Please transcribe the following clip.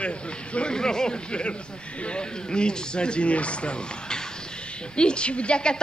Nič sa ti nestalo. Nič, vďaka.